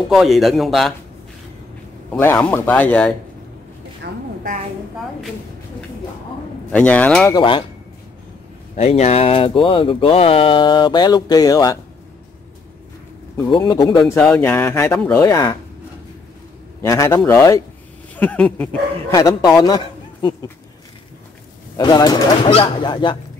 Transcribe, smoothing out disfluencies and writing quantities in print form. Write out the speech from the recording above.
Có gì đựng không ta? Không lẽ ẩm bằng tay về? Ẩm bằng tay cũng có cái vỏ. Tại nhà nó các bạn. Tại nhà của bé Lucky các bạn. Nó cũng đơn sơ, nhà 2,5 tấm à. Nhà 2,5 tấm. 2 tấm tôn á. Ra đây, dạ.